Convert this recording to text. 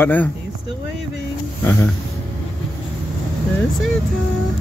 What now? He's still waving. Uh-huh. There's Santa.